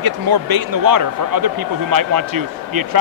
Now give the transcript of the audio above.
Gets more bait in the water for other people who might want to be attracted.